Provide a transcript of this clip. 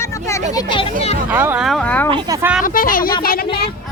เอา เอา เอา ไปกระซาน ไปให้ยายใจนำแน่